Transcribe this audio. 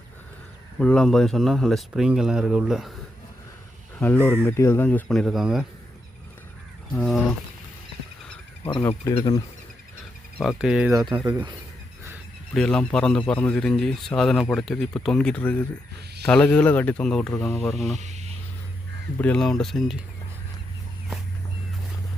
உள்ளாம் பார்த்தீங்கன்னு சொன்னால் நல்ல ஸ்ப்ரிங் எல்லாம் இருக்குது. உள்ள நல்ல ஒரு மெட்டீரியல் தான் யூஸ் பண்ணியிருக்காங்க. பாருங்கள் எப்படி இருக்குன்னு பார்க்க இதாக தான் இருக்குது. இப்படியெல்லாம் பறந்து பறந்து திரிஞ்சு சாதனை படைச்சது இப்போ தொங்கிட்டு இருக்குது. தலைகீழ கட்டி தொங்க விட்ருக்காங்க பாருங்களேன். இப்படியெல்லாம் உண்டை செஞ்சு.